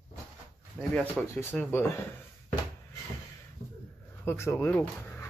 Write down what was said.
Maybe I spoke too soon, but looks a little.